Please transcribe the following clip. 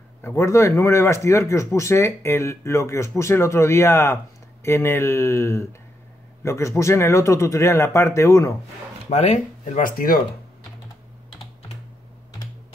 ¿De acuerdo? El número de bastidor que os puse, lo que os puse el otro día en el, lo que os puse en el otro tutorial en la parte 1, ¿vale? El bastidor.